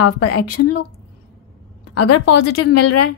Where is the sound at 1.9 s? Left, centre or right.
Left.